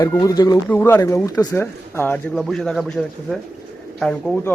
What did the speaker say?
আর কবুতর যেগুলো উপরে উড়ার এগুলো উঠতেছে, আর যেগুলো বসে থাকা বসে থাকতেছে। কারণ কবুতর।